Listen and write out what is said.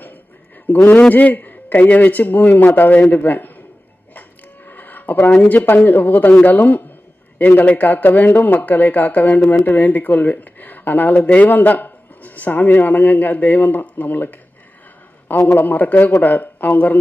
குனிஞ்சு கையை வச்சு பூமி மாதா வேண்டிப்பேன். அப்புறம் 5 பஞ்சபூதங்களும் எங்களை காக்க வேண்டும், மக்களை காக்க வேண்டும் என்று வேண்டிக் கொள்வேன். அதனால் தெய்வம்தான், சாமியை வணங்குங்க, தெய்வம்தான் நம்மளுக்கு. அவங்கள மறக்கவே கூடாது. அவங்க.